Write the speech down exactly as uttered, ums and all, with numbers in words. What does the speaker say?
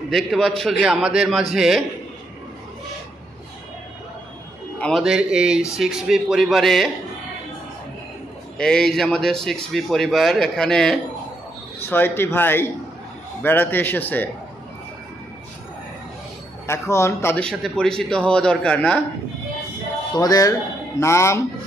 দেখতে পাচ্ছ যে আমাদের মাঝে আমাদের এই সিক্স বি পরিবারে, এই যে আমাদের সিক্স বি পরিবার, এখানে ছয়টি ভাই বেড়াতে এসেছে। এখন তাদের সাথে পরিচিত হওয়া দরকার না? তোমাদের নাম?